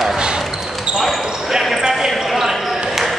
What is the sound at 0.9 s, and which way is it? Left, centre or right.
Basketball bounce, right.